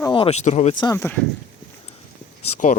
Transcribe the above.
Праворуч торговий центр. Скоро.